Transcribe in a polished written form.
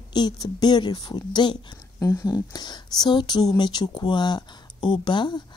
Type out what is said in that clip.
It's a beautiful day. So tumechukua Uber.